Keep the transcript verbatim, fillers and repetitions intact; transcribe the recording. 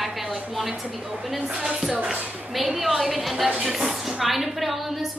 I like want it to be open and stuff. So maybe I'll even end up just trying to put it all in this.